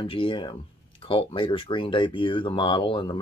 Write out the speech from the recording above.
MGM. Culp made her screen debut, The Model, in the